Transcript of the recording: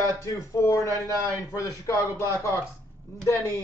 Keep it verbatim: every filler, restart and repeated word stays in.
To four ninety-nine for the Chicago Blackhawks, Denny.